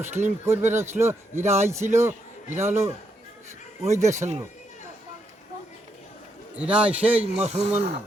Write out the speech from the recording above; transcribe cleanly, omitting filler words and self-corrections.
মুসলিম করবে ছিল, এরা আইছিল, এরা হলো ওই দেশের লোক। এরা এসে মুসলমান।